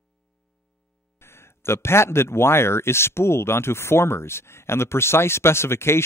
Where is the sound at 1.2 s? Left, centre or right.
Left.